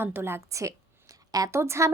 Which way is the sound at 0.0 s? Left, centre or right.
Right.